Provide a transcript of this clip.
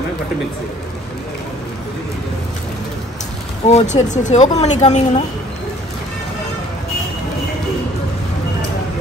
பட்டு மிக்ஸ். ஓ சரி சரி சரி, ஓப்பன் பண்ணி காமிங்கண்ணா.